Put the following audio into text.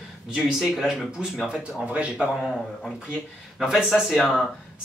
Dieu il sait que là je me pousse, mais en fait en vrai j'ai pas vraiment envie de prier. Mais en fait ça c'est un.